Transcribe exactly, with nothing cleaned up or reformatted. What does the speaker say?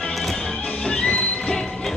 (no speech)